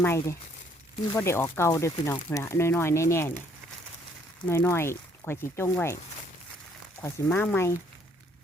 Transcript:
ม่เด้ มันบ่ได้ออกเก่าเด้อพี่น้องพุ่นน่ะน้อยๆแน่ๆเนี่ย น้อยๆข่อยสิจงไว้ ข่อยสิมาใหม่